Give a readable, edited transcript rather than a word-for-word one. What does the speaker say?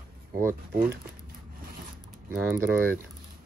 Вот пульт на Android.